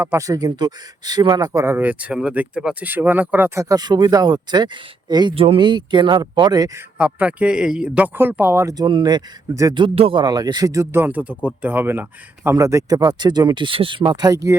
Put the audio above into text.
পাশে কিন্তু সীমানা করা রয়েছে। আমরা দেখতে পাচ্ছি সীমানা করা থাকার সুবিধা হচ্ছে এই জমি কেনার পরে আপনাকে এই দখল পাওয়ার জন্যে যে যুদ্ধ করা লাগে সেই যুদ্ধ অন্তত করতে হবে না। আমরা দেখতে পাচ্ছি জমিটির শেষ মাথায় গিয়ে।